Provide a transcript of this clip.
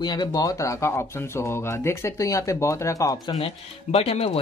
यहाँ पे बहुत तरह का ऑप्शन शो होगा, देख सकते हो यहाँ पे बहुत तरह का ऑप्शन है, बट हमें।